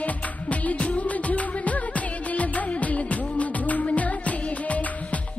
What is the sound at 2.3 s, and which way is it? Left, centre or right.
Music of bollywood, left.